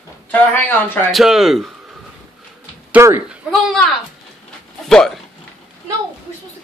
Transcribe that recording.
Hang on, Trey. 2, 3. We're going live. But no, we're supposed to.